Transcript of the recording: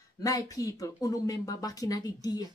My people, unu memba back inna di day.